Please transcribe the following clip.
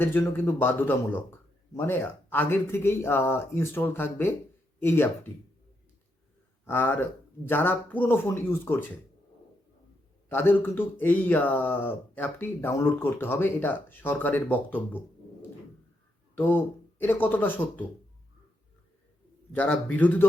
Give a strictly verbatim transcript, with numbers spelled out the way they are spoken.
জন্য কিন্তু বাধ্যতামূলক, মানে আগের থেকেই ইনস্টল থাকবে এই অ্যাপটি। আর যারা পুরনো ফোন ইউজ করছে তাদেরও কিন্তু এই অ্যাপটি ডাউনলোড করতে হবে, এটা সরকারের বক্তব্য। তো এটা কতটা সত্য? যারা বিরোধী দল।